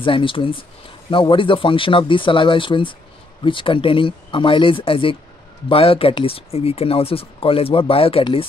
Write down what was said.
Enzyme, students. Now what is the function of this saliva, students? Which containing amylase as a biocatalyst. We can also call as what? Biocatalyst.